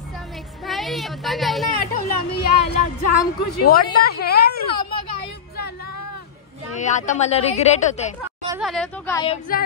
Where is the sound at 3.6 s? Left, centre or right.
Left.